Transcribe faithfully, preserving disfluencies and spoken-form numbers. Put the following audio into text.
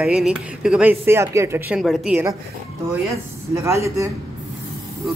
नहीं, क्योंकि भाई इससे आपकी अट्रैक्शन बढ़ती है ना। तो यस लगा लेते हैं।